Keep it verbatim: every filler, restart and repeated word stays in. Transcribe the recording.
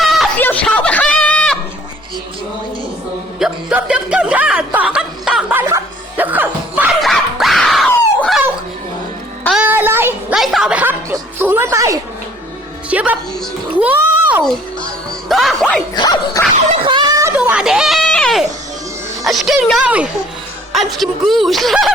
เสียวเฉาไปครับ ยบยบยบยบค่ะต่อครับต่อบอลครับ แล้วก็ฟันครับเข้าเข้า เออเลยเลยเสาไปครับ สูงเกินไป เสียแบบว้าว ตัวคนเข้าเข้าเลยครับจังหวะนี้ I skin yummy I'm skin goose.